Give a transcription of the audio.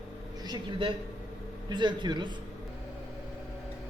Şu şekilde düzeltiyoruz.